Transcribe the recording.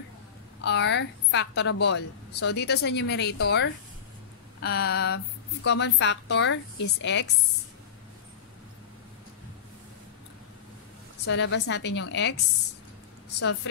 Are factorable. So, dito sa numerator, common factor is x. So, labas natin yung x. So,